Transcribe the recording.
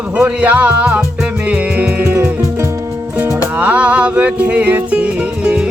ভরিয়া প্রেমে শরাব খেয়েছি।